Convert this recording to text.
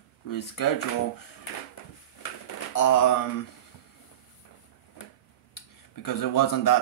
Reschedule. Because it wasn't that